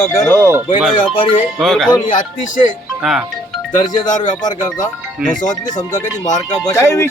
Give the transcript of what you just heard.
हो. बैल व्यापारी आहे हो का? आणि अतिशय दर्जेदार व्यापार करता. फसवत नाही समजा कधी मार्का. काही.